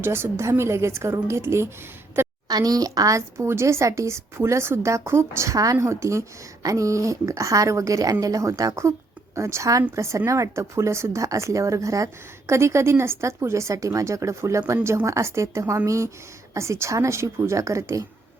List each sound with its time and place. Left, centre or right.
0.0 s a woman's voice: right
2.2 s a sound: right
2.5 s speech: right